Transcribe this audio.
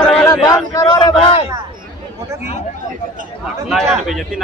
बंद करो रे भाई। ना यार, बेइज्जती।